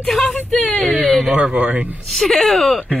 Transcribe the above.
Toasted! They're even more boring. Shoot!